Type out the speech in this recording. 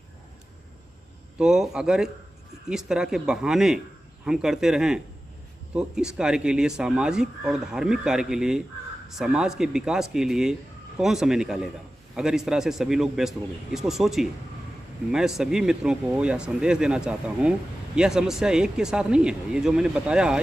तो अगर इस तरह के बहाने हम करते रहें तो इस कार्य के लिए, सामाजिक और धार्मिक कार्य के लिए, समाज के विकास के लिए कौन समय निकालेगा अगर इस तरह से सभी लोग व्यस्त हो गए? इसको सोचिए। मैं सभी मित्रों को यह संदेश देना चाहता हूँ, यह समस्या एक के साथ नहीं है। ये जो मैंने बताया।